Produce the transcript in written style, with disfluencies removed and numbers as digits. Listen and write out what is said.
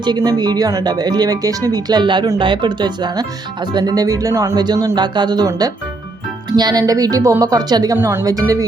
വെച്ചേക്കുന്ന വീഡിയോ ആണ് കേട്ടോ. വലിയ വെക്കേഷന് വീട്ടിലെല്ലാവരും ഉണ്ടായപ്പോൾ എടുത്ത് വെച്ചതാണ്. ഹസ്ബൻഡിന്റെ വീട്ടിൽ നോൺ വെജ് ഒന്നും ഉണ്ടാക്കാത്തത് കൊണ്ട് ഞാൻ എന്റെ വീട്ടിൽ പോകുമ്പോൾ കുറച്ചധികം നോൺ വെജിന്റെ.